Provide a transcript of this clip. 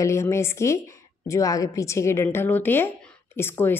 हमें इसकी जो आगे पीछे की डंठल होती है इसको।